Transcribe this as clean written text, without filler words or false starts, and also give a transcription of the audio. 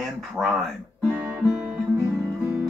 Prime.